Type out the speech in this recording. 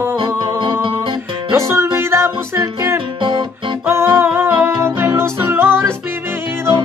Nos olvidamos el tiempo, oh, de los dolores vividos.